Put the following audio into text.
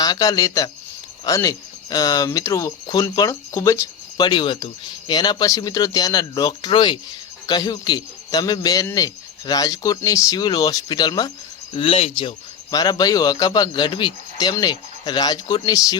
ટાંકા લેતા અને મિત્રો, ખૂન પણ ખૂબ જ પડ્યું હતું. એના પછી મિત્રો, ત્યાંના ડૉક્ટરોએ કહ્યું કે તમે બેનને રાજકોટની સિવિલ હોસ્પિટલમાં લઈ જાઓ. મારા ભાઈઓ, હકાભા ગઢવી તેમને રાજકોટની સિવિલ